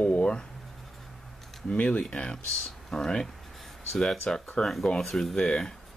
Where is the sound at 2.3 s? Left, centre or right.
Centre.